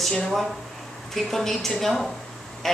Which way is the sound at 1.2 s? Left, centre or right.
Centre.